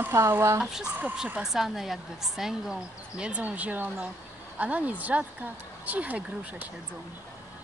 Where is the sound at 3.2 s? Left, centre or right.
Right.